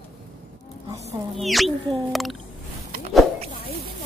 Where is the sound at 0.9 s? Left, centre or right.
Right.